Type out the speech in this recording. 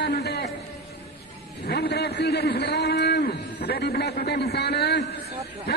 Untuk Samudra FC jadi Seberang sudah diberlakukan di sana.